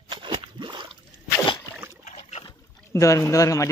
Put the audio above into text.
இந்த பாருங்க, இந்த பாருங்க.